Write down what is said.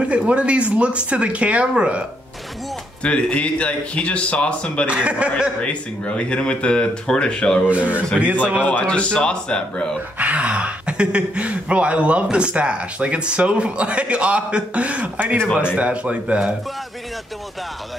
What are these looks to the camera? Dude, he just saw somebody in Mario Racing, bro. He hit him with the tortoise shell or whatever. So he's like, oh, I just sauced that, bro. Bro, I love the stash. Like, it's so, like, I need a mustache like that.